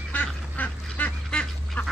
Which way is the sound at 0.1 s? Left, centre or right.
Left.